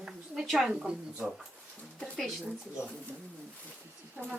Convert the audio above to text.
Нечаєнко. За. Третичний.